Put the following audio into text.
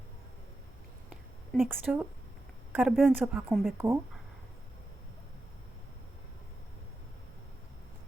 Next ಕರ್ಬೇವಿನ ಸೊಪ್ಪು ಹಾಕ್ಕೊಬೇಕು.